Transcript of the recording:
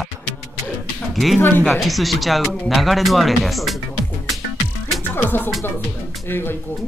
芸人がキスしちゃう流れのあれです。どっちから誘ったのそれ。映画行こう。